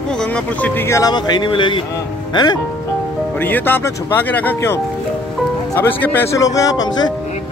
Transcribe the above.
को गंगापुर सिटी के अलावा कहीं नहीं मिलेगी, है ना? और ये तो आपने छुपा के रखा क्यों? अब इसके पैसे लोगे आप हमसे?